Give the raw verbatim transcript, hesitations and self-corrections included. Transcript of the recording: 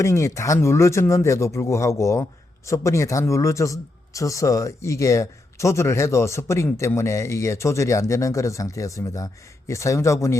스프링이 다 눌러졌는데도 불구하고 스프링이 다 눌러져서 이게 조절을 해도 스프링 때문에 이게 조절이 안 되는 그런 상태였습니다. 이 사용자분이.